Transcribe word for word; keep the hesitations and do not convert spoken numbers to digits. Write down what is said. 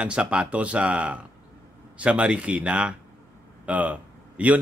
Sapatos sa sa Marikina. Uh, yun.